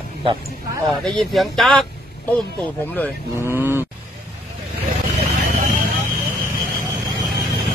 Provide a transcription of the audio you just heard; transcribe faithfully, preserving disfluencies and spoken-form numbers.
ครับ ได้ยินเสียงจากตุ้มตูดผมเลย อืม